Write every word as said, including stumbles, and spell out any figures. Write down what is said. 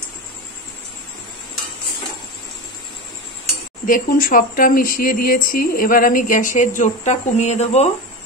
দেখুন সবটা মিশিয়ে দিয়েছি। এবার আমি গ্যাসের জোরটা কমিয়ে দেবো।